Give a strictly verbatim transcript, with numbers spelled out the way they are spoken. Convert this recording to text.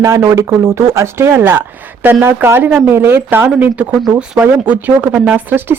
ನೋಡಿಕೊಳ್ಳುವುದು ಅಷ್ಟೇ ಅಲ್ಲ, ತನ್ನ ಕಾಲಿನ ಮೇಲೆ ತಾನು ನಿಂತುಕೊಂಡು ಸ್ವಯಂ ಉದ್ಯೋಗವನ್ನ ಸೃಷ್ಟಿಸಿ.